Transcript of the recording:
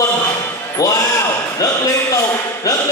Wow, rất liên tục, rất.